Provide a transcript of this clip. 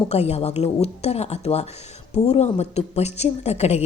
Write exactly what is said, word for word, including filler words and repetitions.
ಮುಖ ಯಾವಾಗಲೂ ಉತ್ತರ ಅಥವಾ ಪೂರ್ವ ಮತ್ತು ಪಶ್ಚಿಮದ ಕಡೆಗೆ.